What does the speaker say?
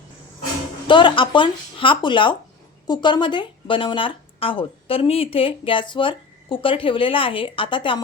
तर आपण हा पुलाव कुकरमध्ये बनवणार आहोत. तर मी इथे गॅसवर कुकर ठेवलेला आहे. आता त्यामध्ये